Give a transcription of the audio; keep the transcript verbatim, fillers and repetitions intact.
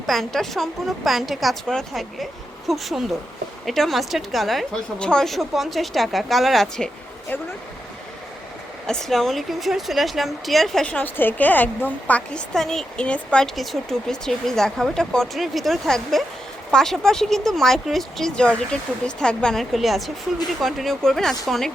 প্যান্টটা সম্পূর্ণ প্যান্টে কাজ করা থাকবে, খুব সুন্দর। এটা মাস্টার্ড কালার, ছয়শো পঞ্চাশ টাকা, কালার আছে এগুলো। আসসালামু আলাইকুম স্যার, চলে আসলাম TR fashion house থেকে। একদম পাকিস্তানি ইন্সপায়ার্ড কিছু two piece three piece দেখাবো। এটা কটনের ভিতরে থাকবে, পাশাপাশি কিন্তু মাইক্রো স্টিচ জর্জেটের টু পিস থাকবে, আনারকলি আছে। Full video continue করবেন। আজকে অনেক।